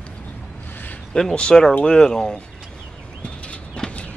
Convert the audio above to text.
Then we'll set our lid on.